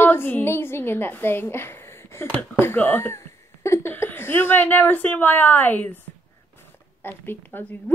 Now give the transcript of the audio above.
Sneezing in that thing. Oh god. You may never see my eyes. That's because he's.